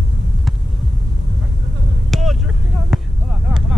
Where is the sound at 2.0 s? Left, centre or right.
Centre.